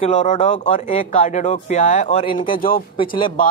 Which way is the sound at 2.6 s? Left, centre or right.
Left.